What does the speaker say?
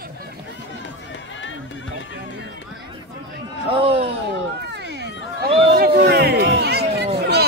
Oh. Oh.